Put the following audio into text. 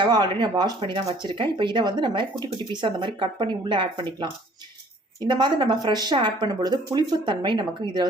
Already நான் wash பண்ணி தான் வச்சுருக்கேன். இப்போ இதை வந்து நம்ம குட்டி குட்டி பீஸாக அந்த மாதிரி கட் பண்ணி உள்ளே ஆட் பண்ணிக்கலாம். இந்த மாதிரி நம்ம ஃப்ரெஷ்ஷாக ஆட் பண்ணும்பொழுது புளிப்புத்தன்மை நமக்கு இதில்.